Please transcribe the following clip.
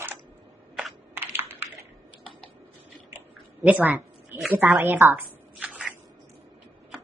This one is our airbox.